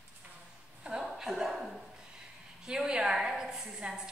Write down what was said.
Hello. Hello. Here we are with Suzanne.